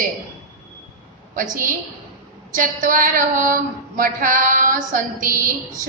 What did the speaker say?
પછી ચત્વારઃ મઠા સંતિ.